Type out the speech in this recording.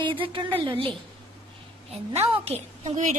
ചെയ്തിട്ടുണ്ടല്ലോ അല്ലേ? എന്നാ ഓക്കെ, നമുക്ക് വീഡിയോ.